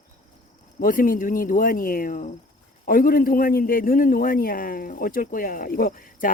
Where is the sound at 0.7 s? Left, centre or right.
Left.